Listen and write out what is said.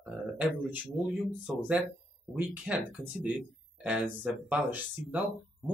average volume, so that we can consider it as a bullish signal.